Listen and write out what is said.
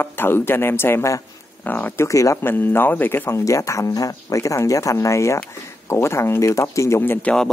Thử cho anh em xem ha. Trước khi lắp mình nói về cái phần giá thành ha. Về cái thằng giá thành này á, của cái thằng điều tốc chuyên dụng dành cho.